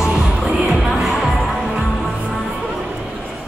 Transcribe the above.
When you're in my head, I'm out my mind.